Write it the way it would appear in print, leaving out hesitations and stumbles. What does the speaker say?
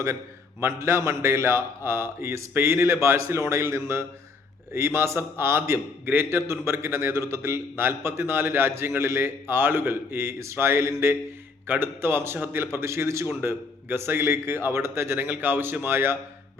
മകൻ മണ്ട്ല മണ്ടേല ഈ സ്പെയിനിലെ ബാഴ്സലോണയിൽ നിന്ന് ഈ മാസം ആദ്യം ഗ്രേറ്റർ തുൻബർഗിന്റെ നേതൃത്വത്തിൽ 44 രാജ്യങ്ങളിലെ ആളുകൾ ഈ ഇസ്രായേലിന്റെ കടുത്ത വംശഹത്യയിൽ പ്രതിഷേധിച്ചുകൊണ്ട് ഗസയിലേക്ക് അവിടുത്തെ ജനങ്ങൾക്കാവശ്യമായ